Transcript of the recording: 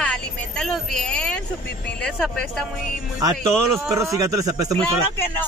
Aliméntalos bien, su pipí les apesta muy, muy A todos los perros y gatos les apesta muy feo. Claro que no.